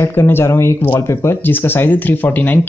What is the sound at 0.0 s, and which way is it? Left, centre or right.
Speech, left.